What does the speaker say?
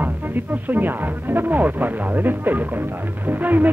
Si può sognare, d'amor parlare, le stelle contare. L'hai.